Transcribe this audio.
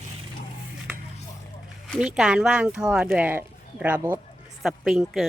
มีการวางท่อด้วยระบบสปริงเกอร์